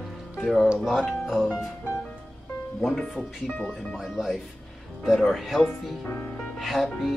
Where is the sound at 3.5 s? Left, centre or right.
Left.